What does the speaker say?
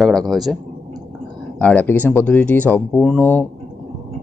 টাকা রাখা হয়েছে। আর অ্যাপ্লিকেশন পদ্ধতিটি সম্পূর্ণ।